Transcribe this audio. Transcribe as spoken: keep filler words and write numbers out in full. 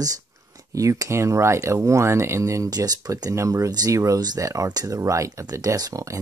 You can write a one and then just put the number of zeros that are to the right of the decimal. And